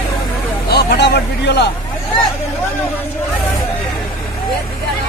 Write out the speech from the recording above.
फटाफट वीडियो ला।